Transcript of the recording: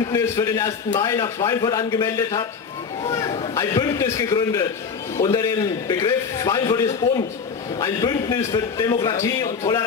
Bündnis für den 1. Mai nach Schweinfurt angemeldet hat, ein Bündnis gegründet unter dem Begriff Schweinfurt ist bunt, ein Bündnis für Demokratie und Toleranz.